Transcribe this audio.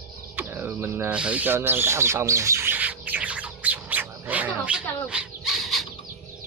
Mình thử cho nó ăn cá ông tông nha. Thấy ăn không?